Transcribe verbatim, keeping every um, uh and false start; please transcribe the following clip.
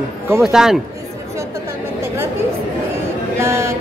¿Cómo están? Inscripción totalmente gratis y la